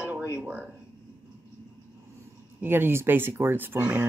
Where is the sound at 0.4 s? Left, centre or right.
Centre.